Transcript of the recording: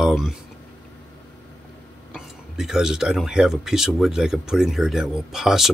Because I don't have a piece of wood that I can put in here that will possibly